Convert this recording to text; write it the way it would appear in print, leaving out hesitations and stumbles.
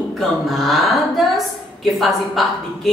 Camadas que fazem parte de quem?